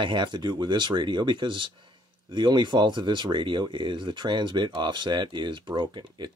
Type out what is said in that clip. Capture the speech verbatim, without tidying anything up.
I have to do it with this radio because the only fault of this radio is the transmit offset is broken. It